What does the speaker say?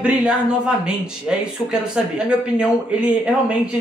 Brilhar novamente? É isso que eu quero saber. Na minha opinião, ele realmente